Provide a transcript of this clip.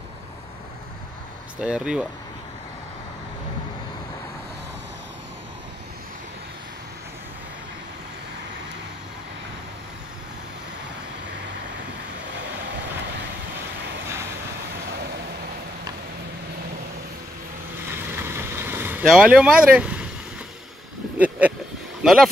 Está ahí arriba. Ya valió madre. No la.